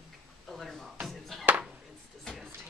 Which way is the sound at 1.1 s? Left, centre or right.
Centre.